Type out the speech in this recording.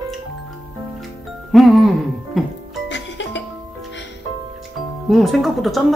생각보다 짠맛.